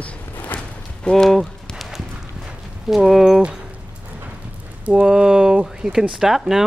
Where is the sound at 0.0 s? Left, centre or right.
Left.